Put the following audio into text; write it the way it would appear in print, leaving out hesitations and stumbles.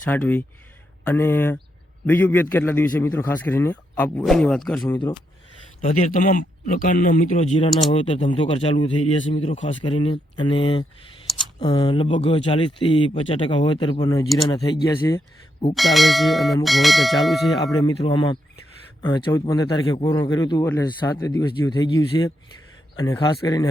છાંટવી અને બીજું પિયત કેટલા દિવસે મિત્રો ખાસ કરીને આપવું એની વાત કરશું મિત્રો. તો અત્યારે તમામ પ્રકારના મિત્રો જીરાના વાવેતર ધમધોકાર ચાલુ થઈ રહ્યા છે મિત્રો ખાસ કરીને, અને લગભગ 40થી 50% વાવેતર પણ જીરાના થઈ ગયા છે, ઉગતા આવે છે અને અમુક વાવેતર ચાલુ છે. આપણે મિત્રો આમાં 14-15 તારીખે કોરોના કર્યું હતું એટલે 7 દિવસ જેવું થઈ ગયું છે. અને ખાસ કરીને.